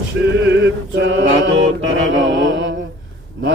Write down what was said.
나도 따라가오.